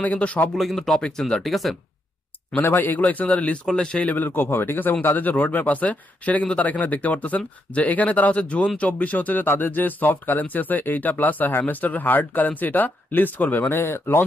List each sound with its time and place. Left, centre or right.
0.0 s speech: left
0.6 s speech: centre
2.5 s speech: left
3.6 s a man's voice: centre
4.1 s speech: left